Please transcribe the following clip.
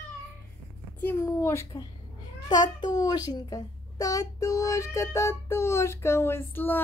Тимошка, Татошенька, Татошка, Татошка, мой.